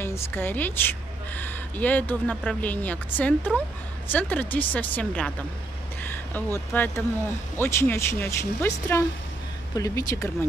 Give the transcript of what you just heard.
Украинская речь. Я иду в направлении к центру. Центр здесь совсем рядом. Вот, поэтому очень-очень-очень быстро. Полюбите гармонию.